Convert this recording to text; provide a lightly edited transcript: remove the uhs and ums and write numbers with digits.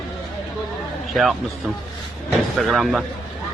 Şey yapmışsın Instagram'da.